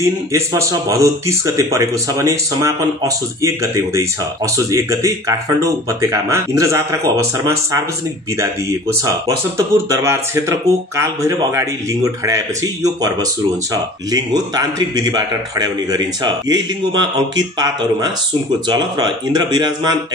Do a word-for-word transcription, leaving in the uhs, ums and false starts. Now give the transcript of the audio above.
दिन यस वर्ष भदौ तीस गते परेको छ भने समापन असोज एक गते हुँदैछ। असोज एक गते काठमाडौँ उपत्यकामा इन्द्रजात्राको अवसरमा सार्वजनिक बिदा दिइएको छ। बसन्तपुर दरबार क्षेत्रको कालभैरव अगाडि लिङ्गो ठड्याएपछि यो पर्व सुरु हुन्छ। लिङ्गो तान्त्रिक विधिबाट ठड्याउने गरिन्छ। यही लिङ्गोमा अंकित पातहरूमा सुनको जलप र इन्द्र विराजमान।